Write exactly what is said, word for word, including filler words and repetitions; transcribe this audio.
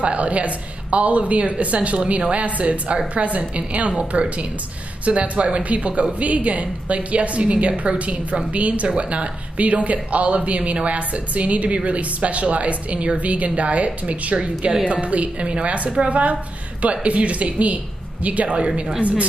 It has all of the essential amino acids are present in animal proteins. So that's why when people go vegan, like, yes, you can get protein from beans or whatnot, but you don't get all of the amino acids. So you need to be really specialized in your vegan diet to make sure you get Yeah. a complete amino acid profile. But if you just ate meat, you get all your amino acids.